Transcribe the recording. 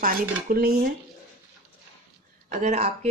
पानी बिल्कुल नहीं है। अगर आपके